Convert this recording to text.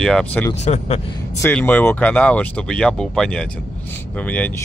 Я абсолютно цель моего канала, чтобы я был понятен. У меня ничего.